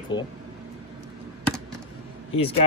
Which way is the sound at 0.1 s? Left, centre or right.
Centre.